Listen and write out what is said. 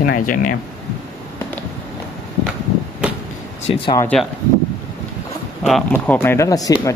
Thế này cho anh em. Xịn sò chưa? Đó, một hộp này rất là xịn và.